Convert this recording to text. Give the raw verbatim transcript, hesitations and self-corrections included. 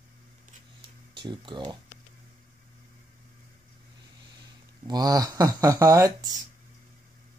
Tube Girl. What?